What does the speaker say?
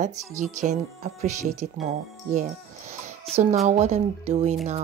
You can appreciate it more. Yeah. So now what I'm doing now.